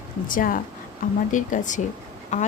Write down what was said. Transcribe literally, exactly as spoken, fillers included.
যা আমাদের কাছে।